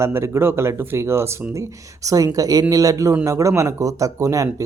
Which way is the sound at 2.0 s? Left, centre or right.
Right.